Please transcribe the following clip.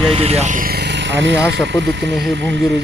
यायलेले आहे. आणि अशा पद्धतीने हे भुंगेरे.